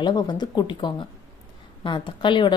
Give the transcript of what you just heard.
அளவு வந்து கூட்டிக்கோங்க. நான் தக்காளியோட